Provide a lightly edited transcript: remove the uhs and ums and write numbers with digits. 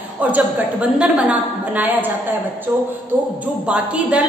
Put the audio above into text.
और जब गठबंधन बनाया जाता है बच्चों, तो जो बाकी दल